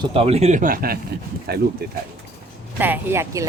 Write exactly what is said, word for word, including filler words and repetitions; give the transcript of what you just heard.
สตรอเบอรี่ด้วยมาถ่ายรูปถ่ายรูป แต่อยากกิน